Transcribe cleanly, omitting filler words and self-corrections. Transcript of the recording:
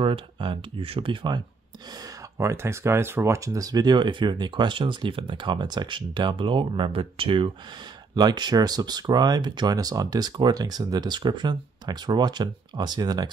And you should be fine. All right, thanks guys for watching this video. If you have any questions, leave it in the comment section down below. Remember to like, share, subscribe, join us on Discord, links in the description. Thanks for watching. I'll see you in the next